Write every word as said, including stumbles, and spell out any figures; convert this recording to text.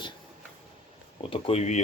Отакий.